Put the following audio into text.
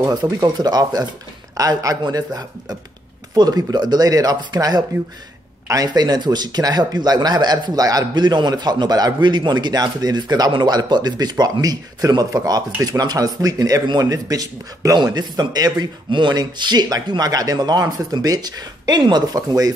Her. So we go to the office. I go in there, full of people. The lady at the office, can I help you? I ain't say nothing to her. She, can I help you? Like, when I have an attitude, like, I really don't want to talk to nobody. I really want to get down to the end of this because I want to know why the fuck this bitch brought me to the motherfucking office, bitch. When I'm trying to sleep and every morning this bitch blowing. This is some every morning shit. Like, you my goddamn alarm system, bitch. Any motherfucking way.